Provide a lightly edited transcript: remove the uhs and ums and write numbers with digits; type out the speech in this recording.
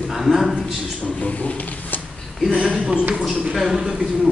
Ανάπτυξη στον τόπο είναι κάτι το οποίο προσωπικά εγώ το επιθυμώ.